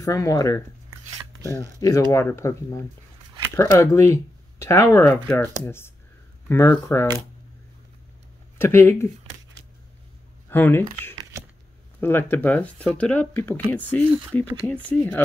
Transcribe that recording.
From water. Well, is a water Pokemon. Purugly, Tower of Darkness, Murkrow, Tepig, Honedge, Electabuzz. Tilt it up. People can't see. People can't see.